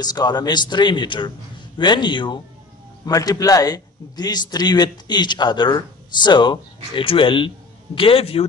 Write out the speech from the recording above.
Column is 3 meter. When you multiply these three with each other, so it will give you.